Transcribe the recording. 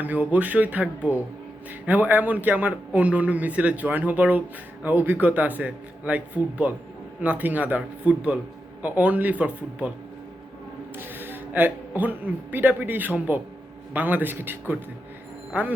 আমি অবশ্যই থাকবো। এবং এমনকি আমার অন্য অন্য মিছিলে জয়েন হবারও অভিজ্ঞতা আছে, like football, nothing other, football, only for football. এখন পিটাপিটি সম্ভব বাংলাদেশকে ঠিক করতে। আমি।